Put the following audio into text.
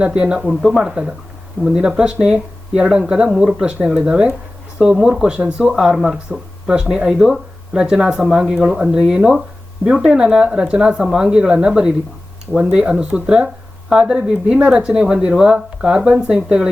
ಖಿನ್ನತೆಯನ್ನು ಉಂಟು ಮಾಡ್ತದೆ. ಮುಂದಿನ ಪ್ರಶ್ನೆ 2 ಅಂಕದ 3 ಪ್ರಶ್ನೆಗಳಿದ್ದಾವೆ. So 3 questions 6 marks. ಪ್ರಶ್ನೆ 5, ರಚನಾ ಸಮಾಂಗಿಗಳು ಅಂದರೆ ಏನು? ಬ್ಯೂಟೇನನ ರಚನಾ ಸಮಾಂಗಿಗಳನ್ನು ಬರೀರಿ. ಒಂದೇ ಅನುಸೂತ್ರ ಆದರೆ ವಿಭಿನ್ನ ರಚನೆ ಹೊಂದಿರುವ ಕಾರ್ಬನ್ ಸಂಯುಕ್ತಗಳಿಗೆ.